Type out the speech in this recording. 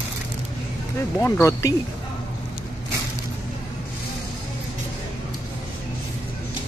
Bon roti.